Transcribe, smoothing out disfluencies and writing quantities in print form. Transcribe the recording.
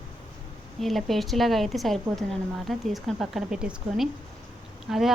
ఇలా పేస్ట్ లాగా అయితే సరిపోతుంది అనమాట. తీసుకొని పక్కన పెట్టేసుకొని అదే.